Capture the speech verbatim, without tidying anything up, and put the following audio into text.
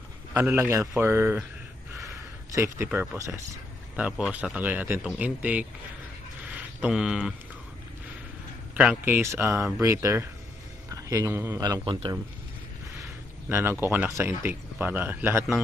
Ano lang yan, for safety purposes. Tapos tatanggalin natin tong intake, tong crankcase uh, breather. Yan yung alam kong term na nagko-connect sa intake para lahat ng